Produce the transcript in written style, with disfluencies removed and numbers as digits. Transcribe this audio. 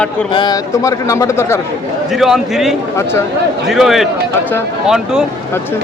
করবো। তোমার একটু নাম্বারটা দরকার। 013 08 12। আচ্ছা।